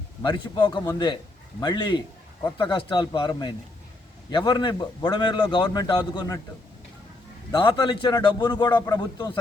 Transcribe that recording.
మరిచిపోకముందే మళ్ళీ కొత్త కష్టాలు ప్రారంభమైంది. ఎవరిని బుడమేరులో గవర్నమెంట్ ఆదుకున్నట్టు? దాతలు ఇచ్చిన డబ్బును కూడా ప్రభుత్వం.